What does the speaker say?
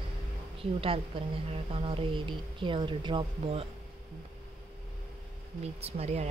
க்யூட்டாக இருக்குது பாருங்கள். அழகான ஒரு ஏடி, கீழே ஒரு ட்ராப் பீட்ஸ் மாதிரி.